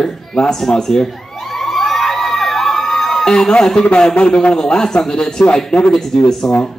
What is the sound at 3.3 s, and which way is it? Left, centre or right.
A man's voice, centre.